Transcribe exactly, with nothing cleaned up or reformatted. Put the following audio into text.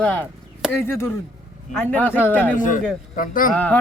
এই যে ধরুন আইনের দেখতে পাঁচ হাজার। নিমু। টানতাম। হ্যাঁ।